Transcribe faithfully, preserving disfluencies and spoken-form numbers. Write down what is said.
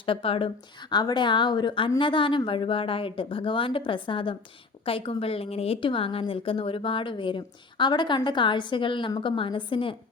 കഷ്ടപ്പാടും അവിടെ ആ ഒരു അന്നദാനം വഴിപാടായിട്ട് ഭഗവാന്റെ പ്രസാദം കൈക്കുമ്പിളിൽ ഇങ്ങനെ ഏറ്റുവാങ്ങാൻ നിൽക്കുന്ന ഒരുപാട് പേരും അവിടെ കണ്ട കാഴ്ചകൾ നമുക്ക് മനസ്സിന്.